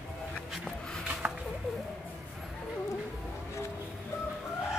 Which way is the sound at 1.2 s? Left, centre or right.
Centre.